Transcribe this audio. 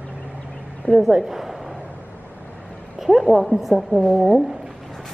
But there's like catwalk and stuff over there.